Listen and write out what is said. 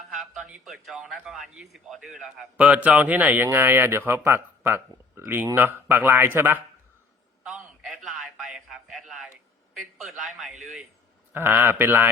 ครับ ตอนนี้เปิดจองได้ประมาณ 20 ออเดอร์แล้วครับ เปิดจองที่ไหนยังไงอ่ะเดี๋ยวเขาปักลิงก์เนาะปักไลน์ใช่ปะ ต้อง add ไลน์ไปครับ add ไลน์เป็นเปิดไลน์ใหม่เลย เป็นไลน์